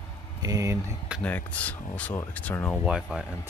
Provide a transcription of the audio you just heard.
And connects also external Wi-Fi antenna.